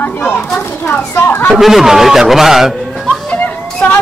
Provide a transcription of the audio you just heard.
會唔會唔係你夾嘅咩？